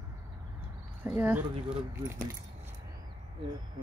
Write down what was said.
But yeah. You've already got a good. Yeah.